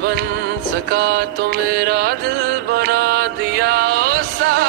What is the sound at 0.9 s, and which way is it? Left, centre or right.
Music, right.